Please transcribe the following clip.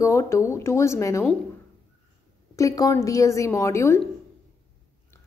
Go to Tools menu, click on DSC module.